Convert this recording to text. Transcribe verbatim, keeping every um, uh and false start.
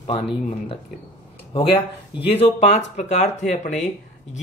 पानी मंदक हो गया। ये जो पांच प्रकार थे अपने।